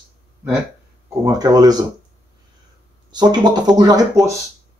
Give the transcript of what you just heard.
né, com aquela lesão. Só que o Botafogo já repôs.